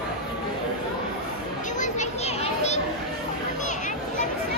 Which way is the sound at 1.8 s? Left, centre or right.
Left.